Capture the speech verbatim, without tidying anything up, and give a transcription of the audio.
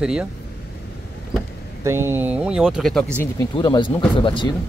Tem um e outro retoquezinho de pintura, mas nunca foi batido.